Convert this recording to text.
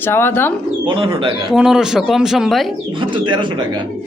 চাওয়া দাম 1500 টাকা। 1500, কম সম ভাই? মাত্র 1300 টাকা।